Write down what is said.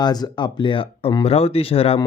आज आपल्या अमरावती शहरामध्ये.